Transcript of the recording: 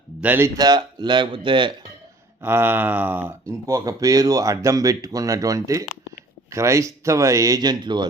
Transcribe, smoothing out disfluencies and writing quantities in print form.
దళిత లేకపోతే ఇంకొక పేరు అడ్డం పెట్టుకున్నటువంటి క్రైస్తవ ఏజెంట్లు వాళ్ళు.